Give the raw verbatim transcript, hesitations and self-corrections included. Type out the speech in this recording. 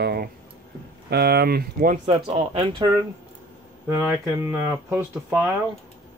Um, once that's all entered, then I can uh, post a file.